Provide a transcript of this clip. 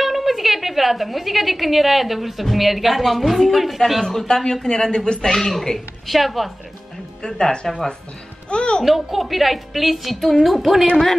Nu muzica e preferată, muzica de când era aia de vârstă cu mine, adică acum Da, deci muzica pe care o mult timp. Ascultam eu când eram de vârsta Incăi. Și a voastră. Da, și a voastră. No copyright, please, și tu nu pune mâna.